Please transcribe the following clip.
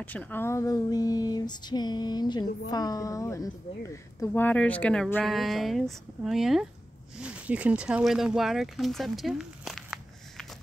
Watching all the leaves change and fall, and the water's gonna rise. Oh yeah? You can tell where the water comes up to?